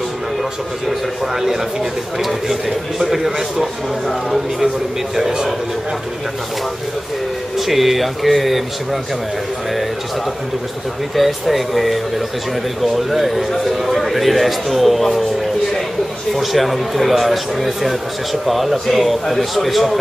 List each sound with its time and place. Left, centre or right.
0.8 s speech: centre
5.1 s a man's voice: centre
7.5 s a man's voice: centre
11.1 s a man's voice: centre
16.3 s a man's voice: centre